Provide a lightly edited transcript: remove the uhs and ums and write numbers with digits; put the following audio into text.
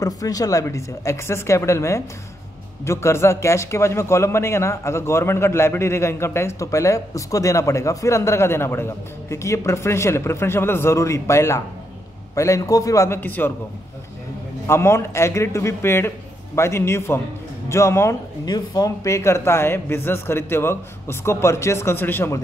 Preferential liabilities है। Access capital में जो कर्जा कैश के बाजू में कॉलम बनेगा ना, अगर गवर्नमेंट का लाइबिलिटी रहेगा इनकम टैक्स, तो पहले उसको देना पड़ेगा, फिर अंदर का देना पड़ेगा, क्योंकि ये प्रेफरेंशियल है। प्रेफरेंशियल मतलब ज़रूरी, पहला पहला इनको, फिर बाद में किसी और को। Amount agree to be paid by the new firm, जो amount new firm पे करता है बिजनेस खरीदते वक्त, उसको परचेज कंसिडरेशन बोलते हैं।